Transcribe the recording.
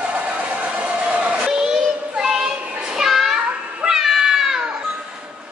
We play Chow Brown.